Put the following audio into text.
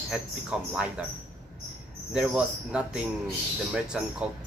Had become lighter. There was nothing the merchant could.